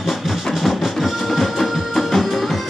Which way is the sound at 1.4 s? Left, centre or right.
Centre.